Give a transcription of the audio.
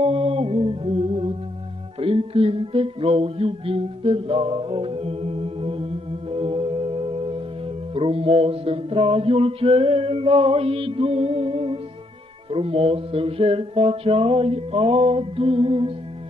Prin cântec nou iubind te laud. Frumos în traiul ce l-ai dus, frumos în jertfa ce-ai adus.